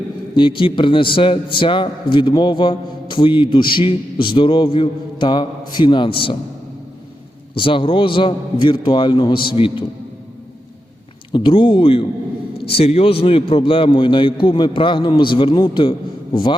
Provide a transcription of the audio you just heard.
які принесе ця відмова твоїй душі, здоров'ю та фінансам. Загроза віртуального світу. Другою серйозною проблемою, на яку ми прагнемо звернути